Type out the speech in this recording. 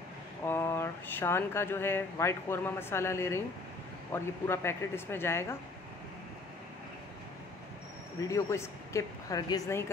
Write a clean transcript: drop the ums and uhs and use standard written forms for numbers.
और शान का जो है वाइट कौरमा मसाला ले रही हूँ और ये पूरा पैकेट इसमें जाएगा। वीडियो को स्किप हरगिज़ नहीं।